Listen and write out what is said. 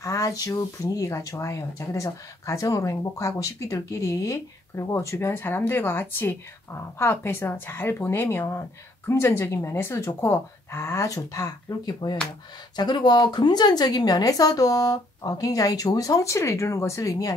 아주 분위기가 좋아요. 자, 그래서 가정으로 행복하고 식구들끼리 그리고 주변 사람들과 같이 화합해서 잘 보내면 금전적인 면에서도 좋고 다 좋다, 이렇게 보여요. 자, 그리고 금전적인 면에서도 굉장히 좋은 성취를 이루는 것을 의미하죠.